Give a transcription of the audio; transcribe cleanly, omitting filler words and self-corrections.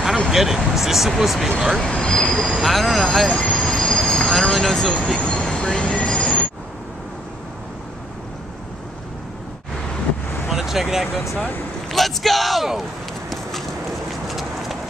I don't get it. Is this supposed to be art? I don't know. I don't really know if it's supposed to be contemporary music. Want to check it out? Go inside? Let's go!